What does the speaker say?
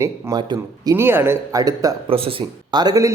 മാറ്റുന്നു. ഇനിയാണ് അടുത്ത പ്രോസസ്സിംഗ്. അറകളിൽ.